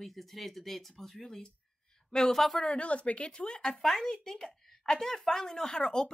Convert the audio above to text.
Because today's the day it's supposed to be released. But without further ado, let's break into it. I think I finally know how to open.